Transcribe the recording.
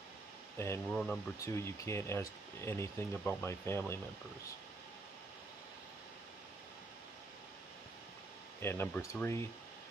And rule number 2, you can't ask anything about my family members. And number 3,